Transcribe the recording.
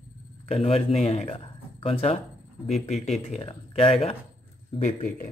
Converge नहीं आएगा। कौन सा? BPT theorem. क्या आएगा? बीपीटी।